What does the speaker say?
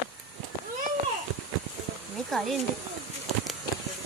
ഇന്ന് കളിയുണ്ട്.